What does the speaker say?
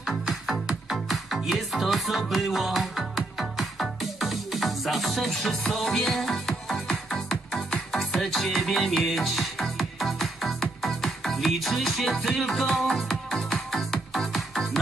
Jest to, co było. Zawsze przy sobie chcę ciebie mieć. Liczy się tylko.